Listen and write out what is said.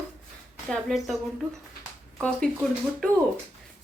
Tablet ತೊಗೊಂಡು coffee ಕುಡಿದ್ಬಿಟ್ಟು.